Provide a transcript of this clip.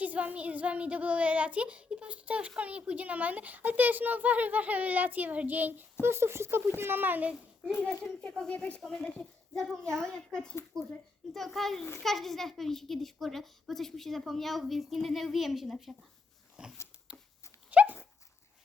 Z wami dobrą relację i po prostu całe szkolenie pójdzie na marne, ale też no wasze relacje, wasz dzień, po prostu wszystko pójdzie na marne. Jeżeli waszemu psiakowi jakaś komenda się zapomniała i na przykład się wkurzy, no to każdy z nas pewnie się kiedyś wkurzy, bo coś mu się zapomniało, więc nie denerwujemy się na psiaka. Siad!